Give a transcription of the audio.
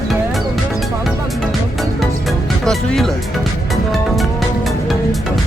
Że porusza się pan z nadmierną prędkością. To znaczy ile? No,